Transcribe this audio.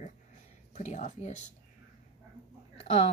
Pretty obvious.